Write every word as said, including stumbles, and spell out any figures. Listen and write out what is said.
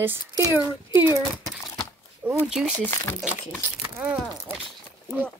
Here, here. Oh, juices. Juices.